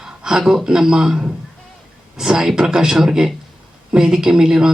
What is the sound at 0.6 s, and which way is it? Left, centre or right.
Speech, centre.